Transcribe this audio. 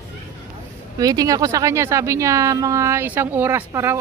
Waiting ako sa kanya, sabi niya mga isang oras pa raw.